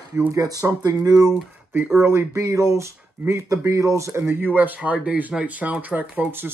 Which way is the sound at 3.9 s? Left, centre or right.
Right.